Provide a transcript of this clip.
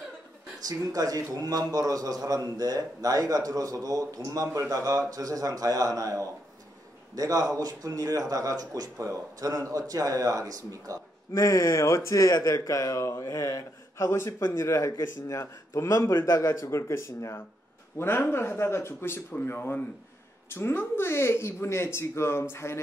지금까지 돈만 벌어서 살았는데 나이가 들어서도 돈만 벌다가 저 세상 가야 하나요? 내가 하고 싶은 일을 하다가 죽고 싶어요. 저는 어찌하여야 하겠습니까? 네, 어찌해야 될까요? 예, 하고 싶은 일을 할 것이냐, 돈만 벌다가 죽을 것이냐. 원하는 걸 하다가 죽고 싶으면 죽는 거에 이분의 지금 사연에.